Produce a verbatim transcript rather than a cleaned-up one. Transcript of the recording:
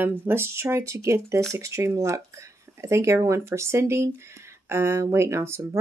Um, let's try to get this Extreme Luck. I thank everyone for sending. Uh, waiting on some.